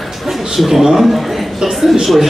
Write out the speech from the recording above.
شو كمان؟ طب استني شوي.